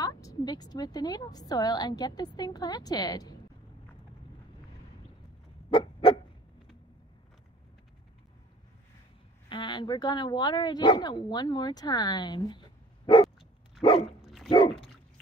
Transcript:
Mixed with the native soil and get this thing planted. And we're gonna water it in one more time.